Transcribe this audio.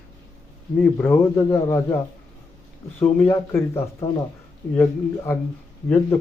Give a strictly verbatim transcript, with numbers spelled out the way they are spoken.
मी बृहद्रथ राजा सोमयाग करीत असताना यज्ञ यज्ञ.